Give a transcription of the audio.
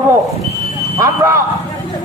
আমরা।